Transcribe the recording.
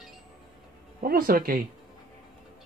Vamos a ver qué hay.